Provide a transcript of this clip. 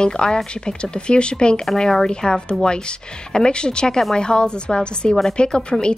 I actually picked up the fuchsia pink and I already have the white. And make sure to check out my hauls as well to see what I pick up from each.